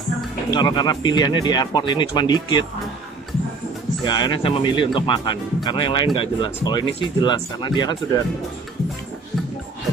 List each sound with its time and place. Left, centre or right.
0.6 s speech: centre
4.0 s speech: centre